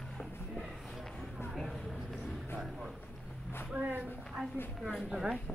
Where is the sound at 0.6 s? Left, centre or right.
Centre.